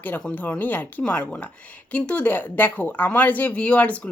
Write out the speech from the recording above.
এরকম ধরনেরই আর কি মারবো না। কিন্তু দেখো আমার যে ভিউয়ার্সগুলো।